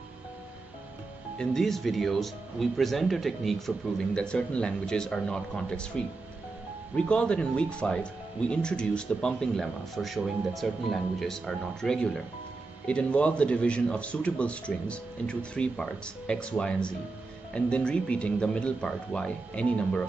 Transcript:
In these videos, we present a technique for proving that certain languages are not context-free. Recall that in week 5, we introduced the pumping lemma for showing that certain languages are not regular. It involved the division of suitable strings into three parts, x, y, and z, and then repeating the middle part, y, any number of